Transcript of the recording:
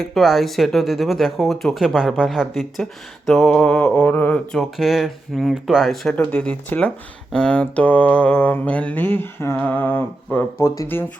একটু eye shadow দিয়ে দেবো। দেখো ও চোখে বারবার হাত দিচ্ছে, তো ওর চোখে একটু আই শ্যাডো দিয়ে দিচ্ছিলাম। তো মেনলি প্রতিদিন।